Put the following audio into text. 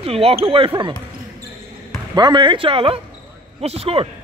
Just walked away from him. But I mean, ain't y'all up? What's the score?